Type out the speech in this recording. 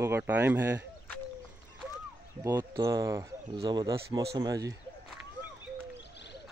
का टाइम है, बहुत ज़बरदस्त मौसम है जी।